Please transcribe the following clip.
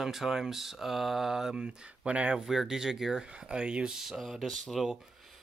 Sometimes when I have weird DJ gear, I use this little